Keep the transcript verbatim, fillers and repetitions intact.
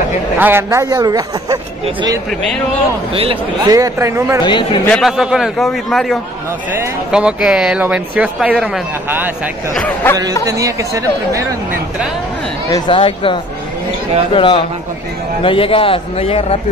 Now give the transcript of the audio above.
Agandalla lugar. Yo soy el primero, soy el estelar. Sí, trae número. Soy el primero. ¿Qué pasó con el COVID, Mario? No sé. Como que lo venció Spider-Man. Ajá, exacto. Pero yo tenía que ser el primero en entrar. Exacto. Sí, Pero no llegas, no llegas rápido.